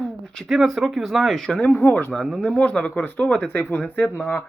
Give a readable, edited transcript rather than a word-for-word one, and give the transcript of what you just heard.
14 років знаю, що не можна, ну не можна використовувати цей фунгіцид на